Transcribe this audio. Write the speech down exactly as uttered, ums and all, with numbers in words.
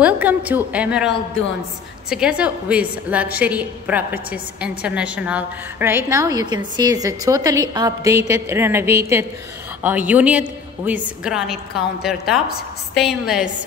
Welcome to Emerald Dunes, together with Luxury Properties International. Right now you can see the totally updated, renovated uh, unit with granite countertops, stainless.